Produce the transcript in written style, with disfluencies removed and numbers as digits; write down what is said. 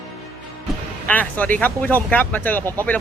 อ่ะสวัสดีครับคุณผู้ชมครับ มาเจอกับผมป๊อป